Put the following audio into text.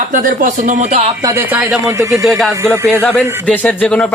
আপনাদের পছন্দ মতো, আপনাদের চাহিদা মতো কিন্তু এই গাছগুলো পেয়ে যাবেন দেশের যে কোনো।